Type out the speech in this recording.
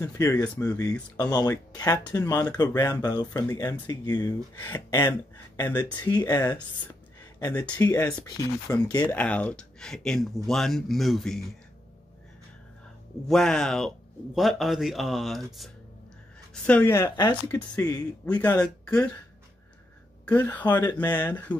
And Furious movies, along with Captain Monica Rambeau from the MCU and the TS and the TSP from Get Out in one movie. Wow, what are the odds? So yeah, as you can see, we got a good-hearted man who